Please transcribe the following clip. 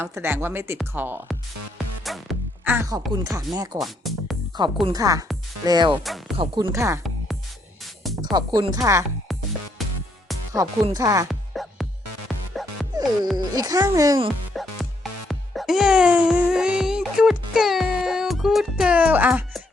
แสดงว่าไม่ติดคอ อ่ะขอบคุณค่ะแม่ก่อน ขอบคุณค่ะ เร็ว ขอบคุณค่ะ ขอบคุณค่ะ ขอบคุณค่ะเอออีกข้างหนึ่งเย้ good girl good girl อ่ะ